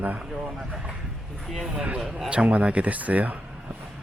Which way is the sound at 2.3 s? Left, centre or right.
Right.